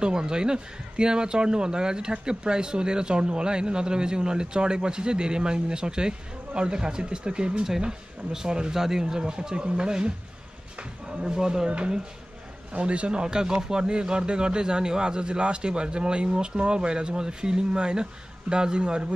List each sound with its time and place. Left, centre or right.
0.0 s a man's voice: right
9.0 s a man's voice: right